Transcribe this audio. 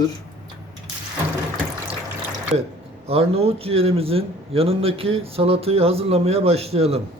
Evet, Arnavut ciğerimizin yanındaki salatayı hazırlamaya başlayalım.